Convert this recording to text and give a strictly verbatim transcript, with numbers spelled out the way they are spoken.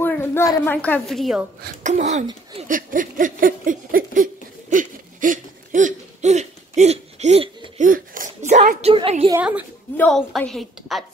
Another Minecraft video. Come on. Is that three A M? No, I hate that.